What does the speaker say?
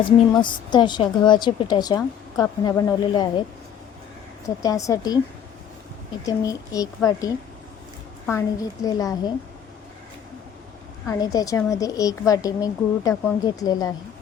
आज मी मस्त अशा गव्हाच्या पिठाच्या कापण्या बनवलेल्या आहेत. तर त्यासाठी इथे मी एक वाटी पाणी घेतलेलं आहे आणि त्याच्यामध्ये एक वाटी मी गूळ टाकून घेतलेला आहे.